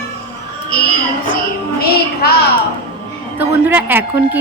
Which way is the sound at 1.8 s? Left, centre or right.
Left.